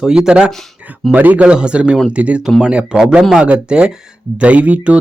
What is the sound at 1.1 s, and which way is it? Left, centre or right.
Speech, right.